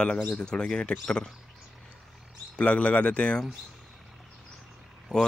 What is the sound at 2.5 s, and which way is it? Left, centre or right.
Speech, left.